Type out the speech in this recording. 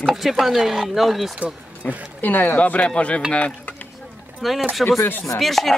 Wciepane i na ognisko. I najlepsze. Dobre, pożywne. Najlepsze, bo z pierwszej.